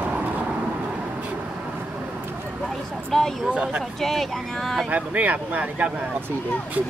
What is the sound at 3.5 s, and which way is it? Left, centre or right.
Speech, centre.